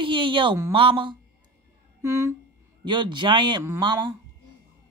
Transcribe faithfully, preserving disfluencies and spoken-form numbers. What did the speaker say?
Hear your mama? Hmm? Your giant mama?